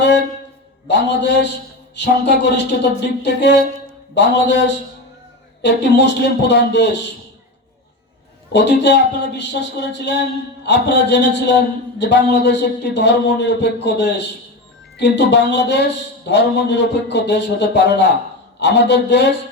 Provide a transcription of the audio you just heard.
বাংলাদেশ সংখ্যাগরিষ্ঠতার দিক থেকে বাংলাদেশ একটি মুসলিম প্রধান দেশ। অতীতে আপনারা বিশ্বাস করেছিলেন, আপনারা জেনেছিলেন যে বাংলাদেশ একটি ধর্ম নিরপেক্ষ দেশ, কিন্তু বাংলাদেশ ধর্ম নিরপেক্ষ দেশ হতে পারে না। আমাদের দেশ।